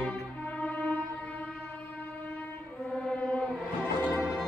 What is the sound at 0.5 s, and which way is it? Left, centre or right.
Music, centre.